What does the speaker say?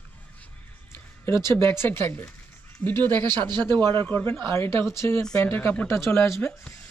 এটা হচ্ছে back side থাকবে। ভিডিও দেখার সাথে সাথে অর্ডার করবেন। আর এটা হচ্ছে প্যান্টের কাপড়টা চলে আসবে।